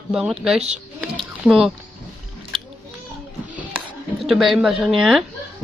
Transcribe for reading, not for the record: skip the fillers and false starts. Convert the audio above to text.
Banget guys. Mau kita cobain baksonya.